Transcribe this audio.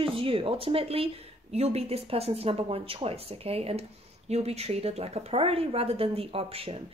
You. Ultimately, you'll be this person's number one choice, okay? And you'll be treated like a priority rather than the option.